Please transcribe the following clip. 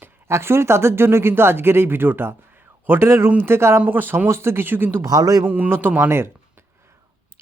Actually তাদের জন্য কিন্তু আজকের এই ভিডিওটা। হোটেলের রুম থেকে আরম্ভ করে সমস্ত কিছু কিন্তু ভালো এবং উন্নত মানের।